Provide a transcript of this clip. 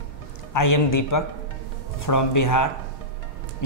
I am Deepak from Bihar.